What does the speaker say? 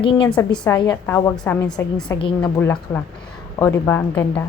Saging yan sa Bisaya, tawag sa amin saging-saging na bulaklak. O, di ba? Ang ganda.